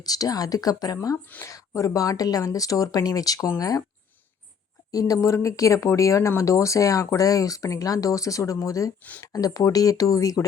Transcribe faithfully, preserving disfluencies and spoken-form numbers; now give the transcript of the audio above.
வச்சுட்டு அதுக்கப்புறமா ஒரு பாட்டிலில் வந்து ஸ்டோர் பண்ணி வச்சுக்கோங்க. இந்த முருங்கைக்கீரை பொடியை நம்ம தோசையாக கூட யூஸ் பண்ணிக்கலாம். தோசை சுடும் போது அந்த பொடியை தூவி கூட.